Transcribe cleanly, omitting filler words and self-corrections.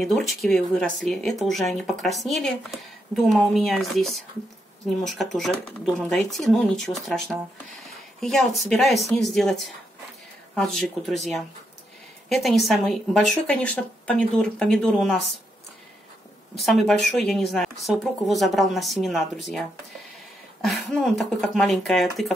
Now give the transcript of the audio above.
Помидорчики выросли. Это уже они покраснели. Дома у меня здесь немножко тоже должен дойти, но ничего страшного. И я вот собираюсь с них сделать аджику, друзья. Это не самый большой, конечно, помидор. Помидор у нас самый большой, я не знаю. Супруг его забрал на семена, друзья. Ну, он такой, как маленькая тыковка.